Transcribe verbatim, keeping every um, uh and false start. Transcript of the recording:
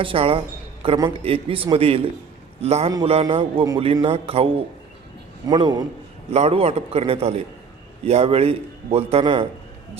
शाळा क्रमांक एकवीसमधील लहान मुलांना व मुलींना खाऊ म्हणून लाडू वाटप करण्यात आले. यावेळी बोलताना.